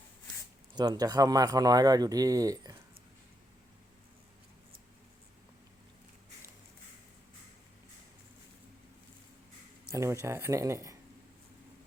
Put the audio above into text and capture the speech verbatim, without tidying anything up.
ส่วนจะเข้ามากเข้าน้อยก็อยู่ที่ อันนี้ไม่ใช่ อันนี้ อันนี้